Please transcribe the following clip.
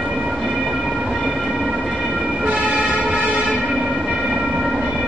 (no speech)